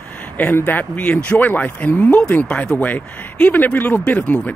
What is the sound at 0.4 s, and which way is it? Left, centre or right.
Speech, left.